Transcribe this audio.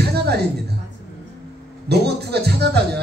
찾아다닙니다. 로버트가 찾아다녀요.